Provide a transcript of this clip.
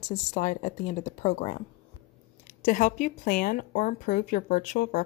Slide at the end of the program. To help you plan or improve your virtual